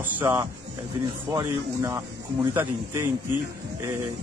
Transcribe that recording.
Possa venire fuori una comunità di intenti.